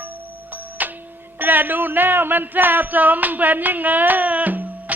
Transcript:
ฤดูหนาวมันสะสมเพื่อนหญิงเออ